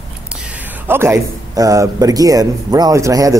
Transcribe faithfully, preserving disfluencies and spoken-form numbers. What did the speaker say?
Okay, uh, but again, we're not always gonna have this.